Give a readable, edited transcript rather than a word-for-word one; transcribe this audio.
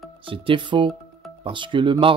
C'était faux, parce que le